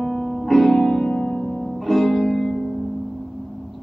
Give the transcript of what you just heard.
(no speech)